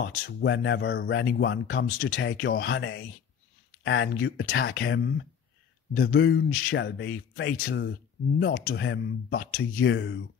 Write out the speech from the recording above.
But whenever anyone comes to take your honey, and you attack him, the wound shall be fatal not to him but to you.